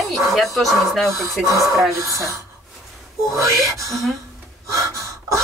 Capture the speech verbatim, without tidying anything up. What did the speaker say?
Я тоже не знаю, как с этим справиться. Ой. Угу.